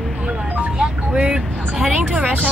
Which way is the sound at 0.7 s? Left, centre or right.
Right.